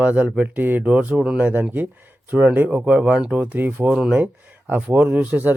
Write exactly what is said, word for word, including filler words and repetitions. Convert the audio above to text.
దర్వాజాలు పెట్టి డోర్స్ కూడా ఉన్నాయి దానికి. చూడండి, ఒక one two three four ఉన్నాయి. ఆ ఫోర్ చూసేసరికి.